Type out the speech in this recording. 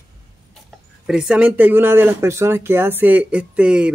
Precisamente hay una de las personas que hace este